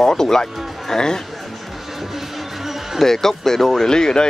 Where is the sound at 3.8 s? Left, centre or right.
Left.